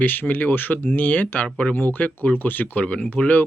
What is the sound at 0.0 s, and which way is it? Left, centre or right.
Speech, left.